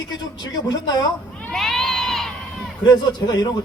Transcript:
있게 좀 즐겨보셨나요? 네! 그래서 제가 이런 거.